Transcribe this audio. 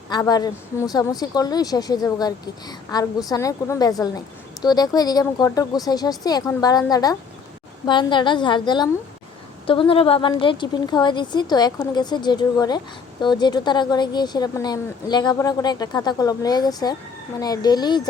আবার মুছামুছি করলেই শেষ হয়ে যাবো আর কি, আর গুছানোর কোনো বেজাল নেই। তো দেখো এদিকে আমি ঘরটা গুছাই সারছি, এখন বারান্দাটা ঝাড় দিলাম। তো বন্ধুরা বাবানরে টিফিন খাওয়াই দিচ্ছি। তো এখন গেছে জেঠুর ঘরে। তো জেঠু তারা ঘরে গিয়ে সেটা মানে লেখাপড়া করে একটা খাতা কলম লয়ে গেছে, মানে ডেলি।